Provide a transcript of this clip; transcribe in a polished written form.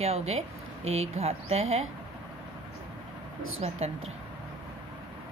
क्या हो गए, एक घातः स्वतंत्र।